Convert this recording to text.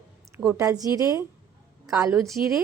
গোটা জিরে, কালো জিরে।